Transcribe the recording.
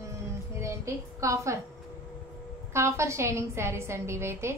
ఇదేంటి copper shining saris అండి ఇవైతే.